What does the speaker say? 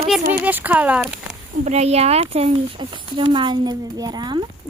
Najpierw wybierz kolor. Dobra, ja ten już ekstremalny wybieram.